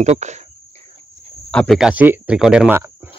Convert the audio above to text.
Untuk aplikasi trichoderma.